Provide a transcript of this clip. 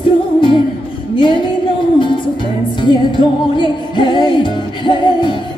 Stronie, nie minął, co tęsknię do niej. Hej, hej.